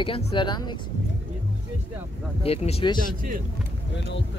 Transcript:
Ekan sizlardanmi? 75 deyapmiz. 75. 16.